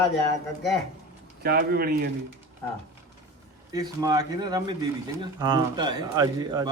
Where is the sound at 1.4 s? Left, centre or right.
Right.